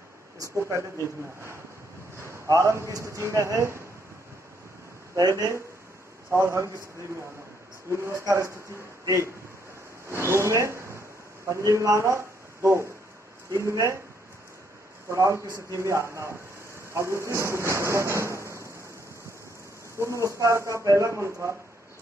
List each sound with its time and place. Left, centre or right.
0.4 s a man's voice: right
5.1 s a man's voice: right
7.9 s a man's voice: right
15.0 s a man's voice: right
20.0 s a man's voice: right